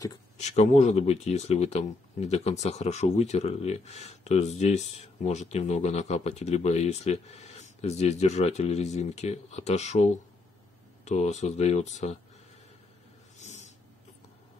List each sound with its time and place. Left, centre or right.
0.4 s speech: left
13.4 s snort: left